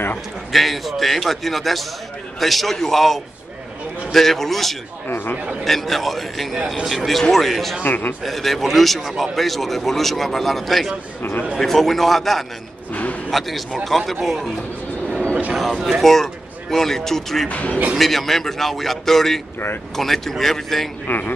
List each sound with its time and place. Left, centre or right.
0.5 s a man's voice: centre
5.0 s speech: left
5.6 s a man's voice: centre
7.8 s a man's voice: left
8.2 s a man's voice: centre
12.9 s a sound: left
13.3 s a man's voice: centre
15.5 s a man's voice: centre
17.5 s speech: left
17.9 s speech: centre
21.1 s speech: left